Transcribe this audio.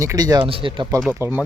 નીકળી જવાનું છે, ટપલ બપલ મળી.